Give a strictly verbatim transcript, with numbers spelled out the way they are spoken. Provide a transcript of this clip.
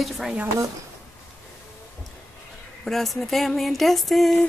Picture frame, y'all look. With us and the family and Destin.